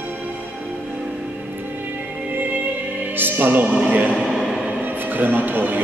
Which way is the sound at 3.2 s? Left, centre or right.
Right.